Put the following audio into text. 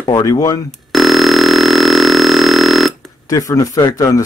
Party 1. Different effect on the